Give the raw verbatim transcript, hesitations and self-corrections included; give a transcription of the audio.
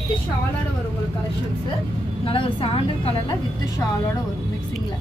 With ஷாலோட வரும் உங்களுக்கு collections. நல்லா ஒரு சாண்டல் கலரில் வித் ஷாலோட வரும் மிக்சிங்கில்.